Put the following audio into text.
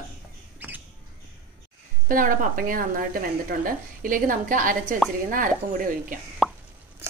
ഇപ്പോൾ നമ്മുടെ പപ്പങ്ങ നന്നായിട്ട് വെന്തിട്ടുണ്ട്. ഇതിലേക്ക് നമുക്ക് അരച്ച് വെച്ചിരിക്കുന്ന അരപ്പും കൂടി ഒഴിക്കാം.